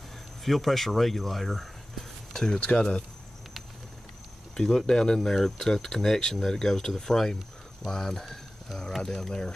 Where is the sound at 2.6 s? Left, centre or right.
Left.